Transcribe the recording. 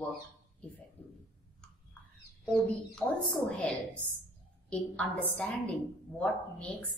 Work effectively. OB also helps in understanding what makes